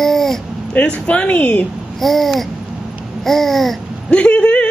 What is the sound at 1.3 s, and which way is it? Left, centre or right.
Speech, left.